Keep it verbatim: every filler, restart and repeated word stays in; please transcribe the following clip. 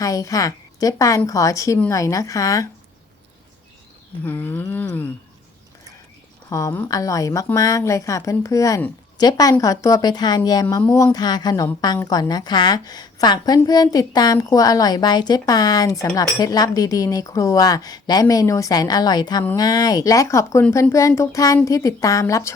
ทยค่ะ เจ๊ปานขอชิมหน่อยนะคะ หอมอร่อยมากๆเลยค่ะเพื่อนๆ เจ๊ปานขอตัวไปทานแยมมะม่วงทาขนมปังก่อนนะคะ ฝากเพื่อนๆติดตามครัวอร่อยบายเจ๊ปานสำหรับเคล็ดลับดีๆในครัว และเมนูแสนอร่อยทำง่าย และขอบคุณเพื่อนๆทุกท่านที่ติดตามรับชม